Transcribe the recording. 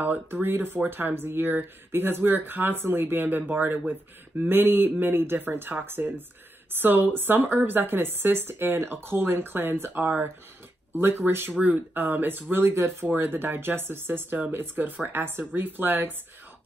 3 to 4 times a year because we are constantly being bombarded with many, many different toxins. So some herbs that can assist in a colon cleanse are licorice root. It's really good for the digestive system. It's good for acid reflux.